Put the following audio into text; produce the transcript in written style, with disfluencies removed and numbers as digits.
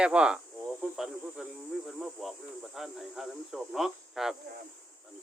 พ่อ โอ้ ความฝันเพิ่นมีเพิ่นมาบอก เพิ่นประทานให้ หาให้มันโชคเนาะ ครับ อัน